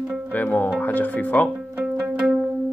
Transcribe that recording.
Vraiment حاجة خفيفة.